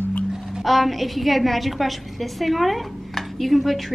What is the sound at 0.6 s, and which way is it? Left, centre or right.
A woman's voice, centre.